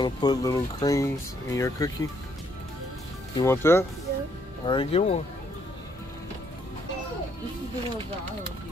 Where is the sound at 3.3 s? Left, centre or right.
Centre.